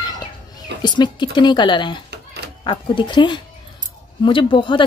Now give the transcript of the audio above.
इसमें कितने कलर हैं आपको दिख रहे हैं? मुझे बहुत।